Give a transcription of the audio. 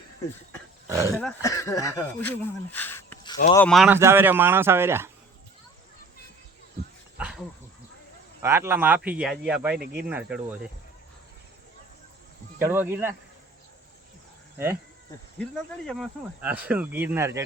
ઓ માણસ આવે રહ્યા, માણસ આવે રહ્યા. આટલામાં આપી ગયા. હજી આ ભાઈને ગિરનાર ચડવો છે. ચડવો ગિરનાર? હે? ગિરનાર ચડી જાય, શું? આ શું ગિરનાર?